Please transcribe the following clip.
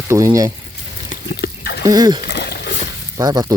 ตัวใหญ่ๆ อื้อ ปลาตัว